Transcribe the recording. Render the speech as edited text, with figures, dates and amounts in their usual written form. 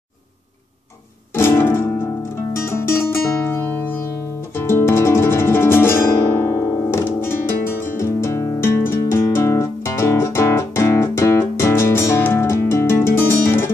(no speech)